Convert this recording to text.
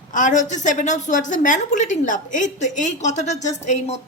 আর হচ্ছে seven of swords, manipulating love. এই তো, এই কথাটা জাস্ট এই।